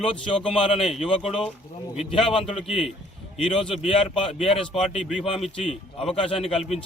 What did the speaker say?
శివకుమార్ అనే యువకుడు, విద్యావంతుడికి ఈరోజు BRS party B form ఇచ్చి అవకాశాన్ని కల్పించి.